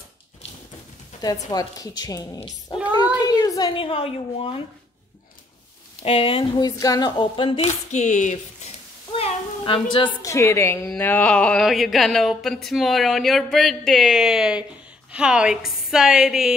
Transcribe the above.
That's what keychain is. Okay, you can use anyhow you want. And who is gonna open this gift? Wait, I'm just kidding. No, you're gonna open tomorrow on your birthday. How exciting.